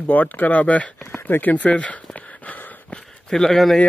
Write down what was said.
बहुत ख़राब है, लेकिन फिर लगा नहीं।